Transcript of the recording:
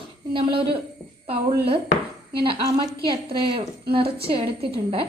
നമ്മളൊരു ബൗളിൽ ഇങ്ങനെ അമക്കി അത്ര നിറച്ച് എടുത്തിട്ടുണ്ട്.